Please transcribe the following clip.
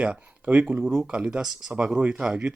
कवी कुलगुरू कालिदास सभागृह इथं आयोजित.